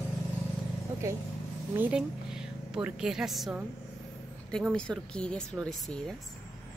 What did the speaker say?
Ok, miren por qué razón tengo mis orquídeas florecidas.